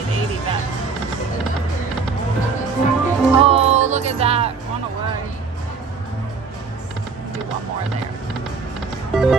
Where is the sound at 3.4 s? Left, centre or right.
Centre.